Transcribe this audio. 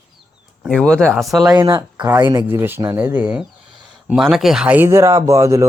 ఇకపోతే అసలైన coin exhibition అనేది మనకి హైదరాబాదులో.